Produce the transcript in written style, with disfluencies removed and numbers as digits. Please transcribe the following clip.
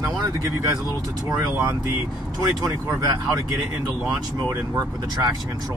I wanted to give you guys a little tutorial on the 2020 Corvette, how to get it into launch mode and work with the traction control.